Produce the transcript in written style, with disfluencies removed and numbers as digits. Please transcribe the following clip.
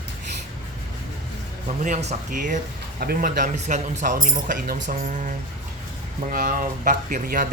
Mamo ni ang sakit. Abi mo, madam, biskan unsaon nimo kainom sang mga bakterya.